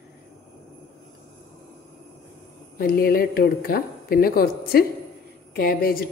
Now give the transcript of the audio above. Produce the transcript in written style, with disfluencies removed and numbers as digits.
മല്ലിയില ഇട്ട് കൊടുക്കുക. പിന്നെ കുറച്ച് കാബേജ്.